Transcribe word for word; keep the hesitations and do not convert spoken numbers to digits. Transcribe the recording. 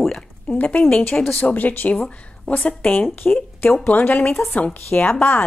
Independente aí do seu objetivo, você tem que ter o plano de alimentação, que é a base.